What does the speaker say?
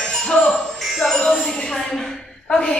Oh, that was the time. Okay.